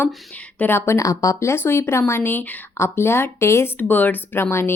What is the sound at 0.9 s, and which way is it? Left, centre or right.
A woman's voice, left.